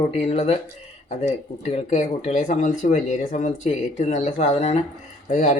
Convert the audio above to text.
പ്രോട്ടീനുള്ളത്. അത് കുട്ടികളെ സംബന്ധിച്ച് വലിയവരെ സംബന്ധിച്ച് ഏറ്റവും നല്ല സാധനമാണ്. അത് കാരണം.